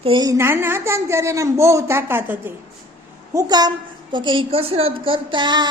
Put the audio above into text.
કે એ નાના હતા ને ત્યારે એના બહુ તાકાત હતી. શું કામ? તો કે એ કસરત કરતા.